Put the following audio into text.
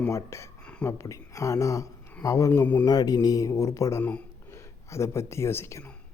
மாட்ட அப்படின்னு. ஆனால் அவங்க முன்னாடி நீ உருப்படணும், அதை பற்றி யோசிக்கணும்.